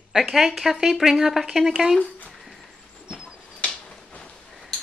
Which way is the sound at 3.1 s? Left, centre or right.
Right.